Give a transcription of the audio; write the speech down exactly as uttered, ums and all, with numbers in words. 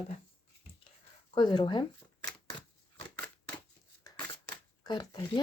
Козироги. Карта дня.